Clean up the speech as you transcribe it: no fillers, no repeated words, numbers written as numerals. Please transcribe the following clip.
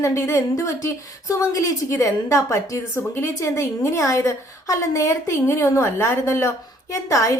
ഇത് എന്ത് പറ്റി സുമംഗലേച്ചിക്ക്? ഇത് എന്താ പറ്റിയത്? സുമംഗലേച്ചി എന്താ ഇങ്ങനെ ആയത്? അല്ല, നേരത്തെ ഇങ്ങനെയൊന്നും അല്ലായിരുന്നല്ലോ, എന്തായി?